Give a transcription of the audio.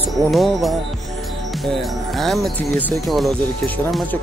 اونو و اهم TVS که حال حاضر کشورم بچه.